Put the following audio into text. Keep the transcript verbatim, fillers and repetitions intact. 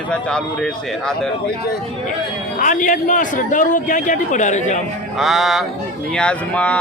ચાલુ રહેશે આ દર્દી. આ નિયાઝમાં શ્રદ્ધાળુઓ ક્યાં ક્યાંથી પધારે છે આમ? આ નિયાઝમાં.